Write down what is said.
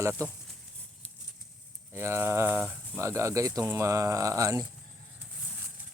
To. Kaya maaga-aga itong maaani.